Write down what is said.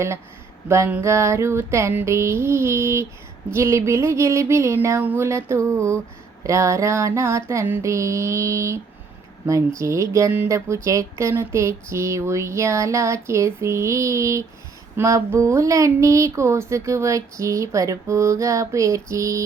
బంగారు తండ్రి, జిలిబిలి జిలిబిలి నవ్వులతో రారా నా తండ్రి. మంచి గంధపు చెక్కను తెచ్చి ఉయ్యాల చేసి, మబ్బులన్నీ కోసుకు వచ్చి పరుపుగా పేర్చి.